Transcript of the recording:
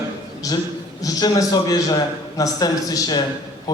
Życzymy sobie, że następcy się